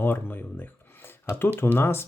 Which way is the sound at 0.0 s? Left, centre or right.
Left.